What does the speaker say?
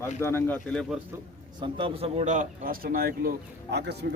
వాగ్దానంగా తెలియపరుస్తూ సంతాప సభ కూడా రాష్ట్ర నాయకులు ఆకస్మిక.